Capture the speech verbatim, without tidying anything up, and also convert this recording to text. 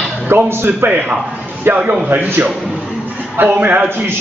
公式背好，要用很久，后面还要继续。